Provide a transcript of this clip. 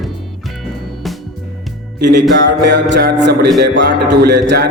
ഇനി കാരുണ്യ charity part 2-ലെ.